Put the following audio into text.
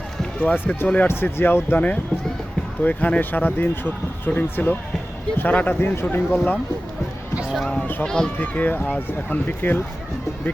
তো আজকে চলে আসছি জিয়া উদ্যানে। তো এখানে সারা দিন শুটিং ছিল, সারাটা দিন শুটিং করলাম সকাল থেকে আজ এখন বিকেল।